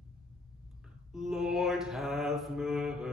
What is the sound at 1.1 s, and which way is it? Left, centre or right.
Mantra, centre.